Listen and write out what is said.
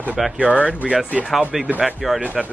The backyard, we got to see how big the backyard is at